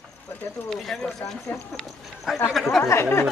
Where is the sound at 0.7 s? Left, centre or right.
Centre.